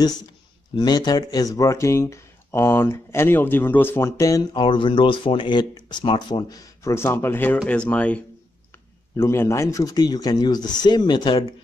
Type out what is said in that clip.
This method is working on any of the Windows Phone 10 or Windows Phone 8 smartphone. For example, here is my Lumia 950. You can use the same method.